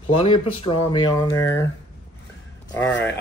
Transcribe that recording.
Plenty of pastrami on there. All right,